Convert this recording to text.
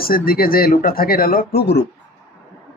দিকে যে লুপটা থাকে, এটা হলো টু গ্রুপ।